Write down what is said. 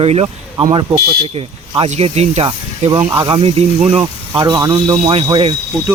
রইল আমার পক্ষ থেকে। আজকের দিনটা এবং আগামী দিনগুলো আরও আনন্দময় হয়ে উঠুক।